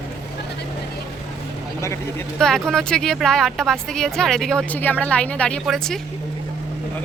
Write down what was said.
তো এখন হচ্ছে গিয়ে প্রায় 8টা বাজতে গিয়েছে, আর এদিকে হচ্ছে গিয়ে আমরা লাইনে দাঁড়িয়ে পড়েছি।